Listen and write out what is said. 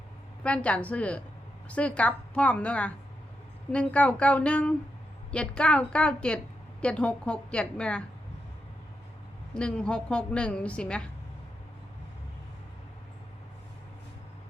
แฟนจันซื้อกลับพร้อมเนาะค่ะ 1991 7997 7667แม่1661สิแม่